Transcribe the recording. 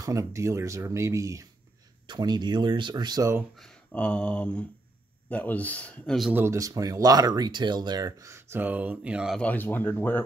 Ton of dealers. There were maybe 20 dealers or so. That was a little disappointing. A lot of retail there. So, you know, I've always wondered where